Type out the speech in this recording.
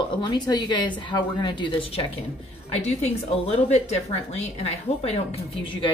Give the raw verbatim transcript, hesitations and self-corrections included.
Let me tell you guys how we're gonna do this check-in. I do things a little bit differently, and I hope I don't confuse you guys.